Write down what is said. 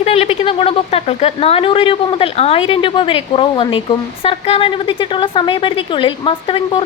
ലഭിക്കുന്ന ഗുണഭോക്താക്കൾക്ക് 400 രൂപ മുതൽ 1000 രൂപ വരെ കുറവ് വന്നേക്കും. സർക്കാർ അനുവദിച്ചിട്ടുള്ള സമയപരിധിക്കുള്ളിൽ മസ്റ്ററിംഗ്.